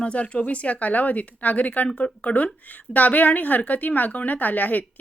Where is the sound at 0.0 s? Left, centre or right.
Left.